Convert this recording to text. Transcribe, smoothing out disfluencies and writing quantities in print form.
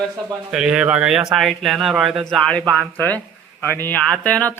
तर हे बघा, या साईडला ना रोहिदास जाळी बांधतोय आणि आता आहे ना.